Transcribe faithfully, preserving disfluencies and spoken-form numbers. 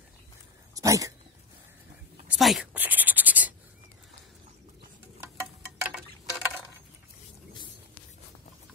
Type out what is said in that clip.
Spike! Spike!